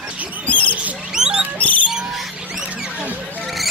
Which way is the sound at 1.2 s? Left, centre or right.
Centre.